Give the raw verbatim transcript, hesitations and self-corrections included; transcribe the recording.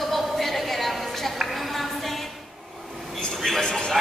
Better get out of this check, you know what I'm saying? He's the real.